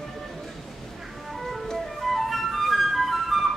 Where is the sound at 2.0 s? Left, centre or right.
Centre.